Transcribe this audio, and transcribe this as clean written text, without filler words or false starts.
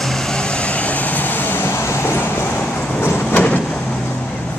(no speech)